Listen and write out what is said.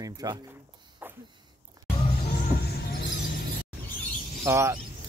Cream truck. All right.